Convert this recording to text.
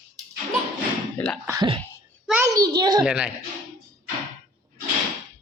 એલા. લે નાખ.